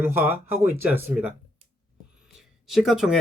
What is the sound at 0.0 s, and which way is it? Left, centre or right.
Speech, centre.